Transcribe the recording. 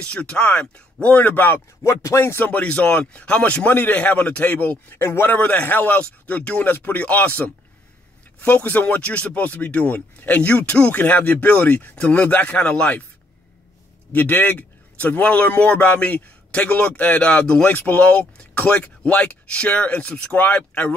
Your time worrying about what plane somebody's on, how much money they have on the table, and whatever the hell else they're doing that's pretty awesome. Focus on what you're supposed to be doing, and you too can have the ability to live that kind of life. You dig? So if you want to learn more about me, take a look at the links below. Click, like, share, and subscribe. I really